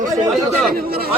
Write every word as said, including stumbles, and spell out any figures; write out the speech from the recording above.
কত?